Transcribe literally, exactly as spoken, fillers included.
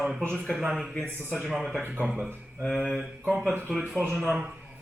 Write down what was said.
Mamy pożywkę dla nich, więc w zasadzie mamy taki komplet. E, Komplet, który tworzy nam